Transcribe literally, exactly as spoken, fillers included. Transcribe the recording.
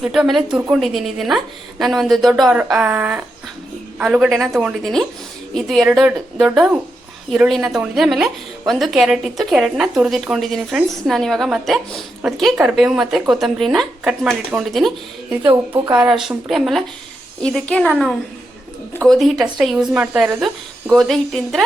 ಬಿಟ್ಟು ಆಮೇಲೆ ತುರ್ಕೊಂಡಿದ್ದೀನಿ ಇದನ್ನು. ನಾನು ಒಂದು ದೊಡ್ಡ ಆರ್- ಆ, ಆಲೂಗಡ್ಡೆನ ತೊಗೊಂಡಿದ್ದೀನಿ. ಇದು ಎರಡು ದೊಡ್ಡ ಈರುಳ್ಳಿನ ತೊಗೊಂಡಿದ್ದೀನಿ. ಆಮೇಲೆ ಒಂದು ಕ್ಯಾರೆಟ್ ಇತ್ತು, ಕ್ಯಾರೆಟ್ನ ತುರಿದಿಟ್ಕೊಂಡಿದ್ದೀನಿ ಫ್ರೆಂಡ್ಸ್. ನಾನು ಇವಾಗ ಮತ್ತೆ ಅದಕ್ಕೆ ಕರಿಬೇವು ಮತ್ತು ಕೊತ್ತಂಬರಿನ ಕಟ್ ಮಾಡಿ ಇಟ್ಕೊಂಡಿದ್ದೀನಿ. ಇದಕ್ಕೆ ಉಪ್ಪು, ಖಾರ, ಅರ್ಶಿನ ಪುಡಿ. ಆಮೇಲೆ ಇದಕ್ಕೆ ನಾನು ಗೋಧಿ ಹಿಟ್ಟು ಅಷ್ಟೇ ಯೂಸ್ ಮಾಡ್ತಾ ಇರೋದು. ಗೋಧಿ ಹಿಟ್ಟಿಂದ.